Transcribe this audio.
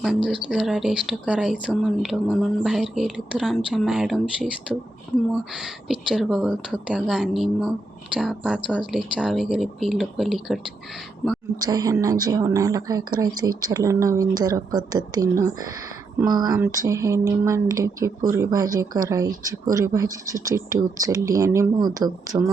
म्हणजे जरा रेस्ट करायचं म्हणलं, म्हणून बाहेर गेले तर आमच्या मॅडम शिस्त मग पिक्चर बघत होत्या, गाणी. मग 4-5 वाजले, चहा वगैरे पिलं पलीकडच्या. मग आमच्या ह्यांना जेवणाला काय करायचं विचारलं नवीन जरा पद्धतीनं. मग आमचे ह्यांनी म्हणले की पुरी भाजी करायची. पुरी भाजीची चिठ्ठी उचलली आणि मोदकचं.